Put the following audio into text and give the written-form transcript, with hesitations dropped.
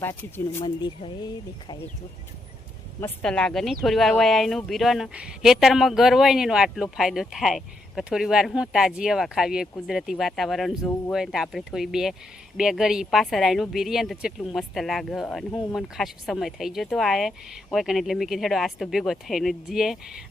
ભાથીજીનું મંદિર હોય એ દેખાય તો મસ્ત લાગે નહીં. થોડી વાર હોય આવીને ઊભી રહો ને, હેતરમાં ઘર હોય ને એનો આટલો ફાયદો થાય કે થોડી વાર હું તાજી હવા ખાવી હોય, કુદરતી વાતાવરણ જોવું હોય તો આપણે થોડી બે બે ઘડી પાછળ આવીને ઊભી રહીએ ને તો કેટલું મસ્ત લાગે. અને હું મને ખાસો સમય થઈ જતો આ હોય કે, એટલે મેં કીધું હેડો, આજ તો ભેગો થઈને જ જઈએ.